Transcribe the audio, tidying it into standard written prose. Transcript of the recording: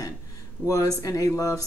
Was in a love.